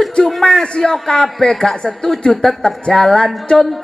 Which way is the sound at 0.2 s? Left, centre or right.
Centre.